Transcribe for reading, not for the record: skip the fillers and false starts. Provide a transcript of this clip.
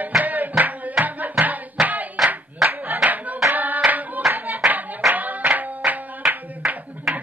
אנחנו בחורים אחד אחד.